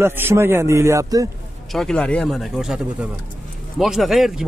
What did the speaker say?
Tushmagan deyilyapti. Choklari ham mana ko'rsatib o'taman. Mashina qayerdiki?